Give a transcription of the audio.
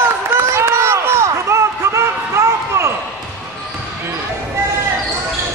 Willie Manuel. Come on, come on, stop him!